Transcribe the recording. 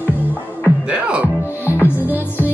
Damn.